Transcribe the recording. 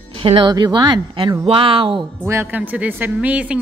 Hello everyone, and wow, welcome to this amazing